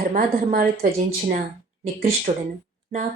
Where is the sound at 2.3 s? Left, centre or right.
Right.